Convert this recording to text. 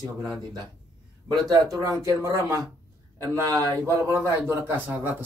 Siga vinaka edaidai. Baleta turaga kei na marama, ena ivalavala ca e dua na ka sa cata.